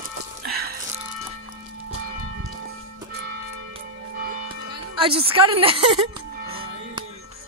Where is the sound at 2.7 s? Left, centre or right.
Right.